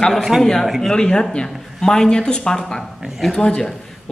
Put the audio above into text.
Kalau saya ngelihatnya mainnya itu Spartan, itu aja.